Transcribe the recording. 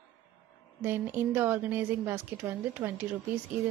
தென் இந்த organising basket வந்து 20 rupees. இது.